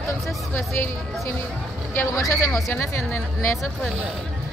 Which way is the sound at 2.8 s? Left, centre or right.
Left.